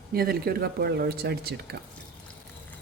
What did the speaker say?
ഇനി അതിലേക്ക് ഒരു കപ്പ് വെള്ളം ഒഴിച്ച് അടിച്ചെടുക്കാം.